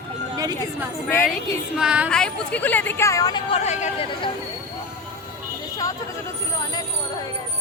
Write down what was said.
Merry Christmas. Merry Christmas. এই পুচকিগুলো এদিকে আয়, অনেক বড় হয়ে গেছে এটা সব। সব ছোট ছোট ছিল, অনেক বড় হয়ে গেছে।